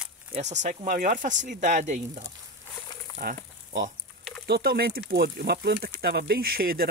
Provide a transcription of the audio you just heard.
Essa sai com maior facilidade ainda, ó. Tá? Ó, totalmente podre. Uma planta que estava bem cheia de